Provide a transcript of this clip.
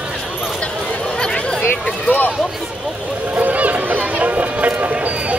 Go.